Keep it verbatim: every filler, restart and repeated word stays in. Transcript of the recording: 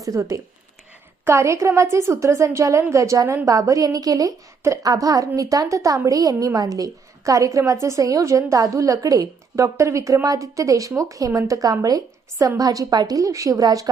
होते. कार्यक्रमाचे सूत्रसंचालन गजानन बाबर यांनी केले, तर आभार नितांत तांबडे यांनी मानले. कार्यक्रमाचे संयोजन दादू लकडे, डॉक्टर विक्रमादित्य देशमुख, हेमंत कांबळे, संभाजी पाटील, शिवराज.